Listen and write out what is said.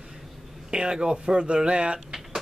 And I go further than that.